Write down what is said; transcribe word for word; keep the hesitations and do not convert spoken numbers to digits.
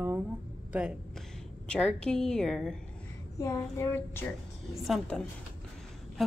But jerky or Yeah, they were jerky. Something.